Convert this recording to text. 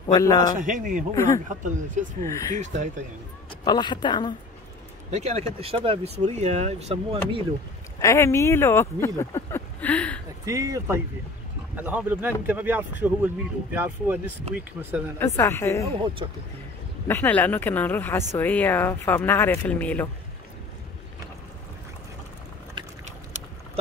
ولا شهيني هو عم بيحط شو اسمه كيش هيدا يعني. والله حتى أنا. هيك أنا كنت اشربها بسوريا بسموها ميلو. إيه ميلو. ميلو كثير طيبة. هلا هون بلبنان يمكن ما بيعرفوا شو هو الميلو، بيعرفوها نسكويك مثلا. صحيح. أو hot chocolate. نحن لأنه كنا نروح على سوريا فبنعرف الميلو.